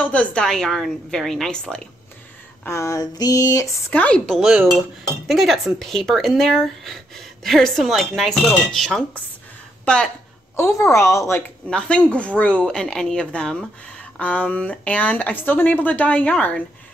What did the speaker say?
Does dye yarn very nicely. The sky blue, I think I got some paper in there. There's some like nice little chunks, but overall, like nothing grew in any of them. And I've still been able to dye yarn.